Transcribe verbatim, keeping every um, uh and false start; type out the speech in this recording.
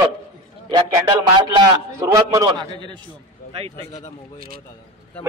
या कॅन्डल मार्चला सुरुवात म्हणून.